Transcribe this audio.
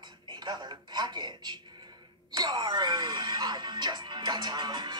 Another package. Yarr! I just got a